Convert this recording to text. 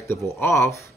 Active or off.